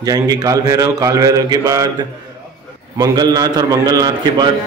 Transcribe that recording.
जाएंगे काल भैरव, काल भैरव के बाद मंगलनाथ और मंगलनाथ के बाद